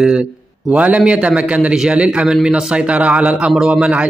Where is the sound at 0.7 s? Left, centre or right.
Right.